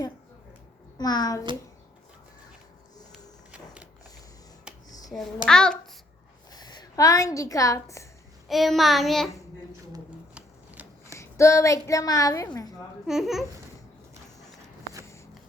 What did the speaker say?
Mavi. İnşallah. Alt. Hangi kat? Mavi. Dur bekle, mavi mi? Hı hı.